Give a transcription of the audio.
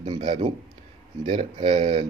بهادو، ندير.